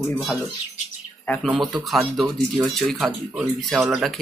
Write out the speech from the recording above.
খুবই ভালো। এক নম্বর তো খাদ্য, দ্বিতীয় হচ্ছে ওই শ্যাওলাটা।